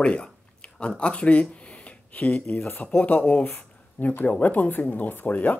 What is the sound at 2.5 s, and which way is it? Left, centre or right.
Speech, left.